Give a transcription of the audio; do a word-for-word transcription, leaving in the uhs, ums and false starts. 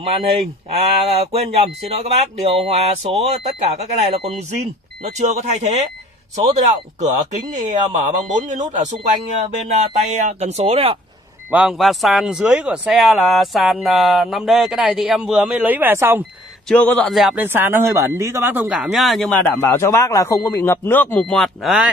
Màn hình, à quên nhầm, xin lỗi các bác, điều hòa số tất cả các cái này là còn zin, nó chưa có thay thế. Số tự động, cửa kính thì mở bằng bốn cái nút ở xung quanh bên tay cần số đấy ạ. Vâng, và sàn dưới của xe là sàn năm D, cái này thì em vừa mới lấy về xong, chưa có dọn dẹp nên sàn nó hơi bẩn tí, các bác thông cảm nhá, nhưng mà đảm bảo cho bác là không có bị ngập nước mục mọt. Đấy.